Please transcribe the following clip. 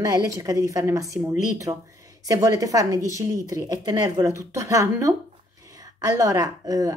ml, cercate di farne massimo un litro. Se volete farne 10 litri e tenervela tutto l'anno, allora.